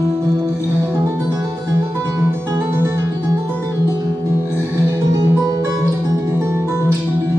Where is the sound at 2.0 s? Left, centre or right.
Right.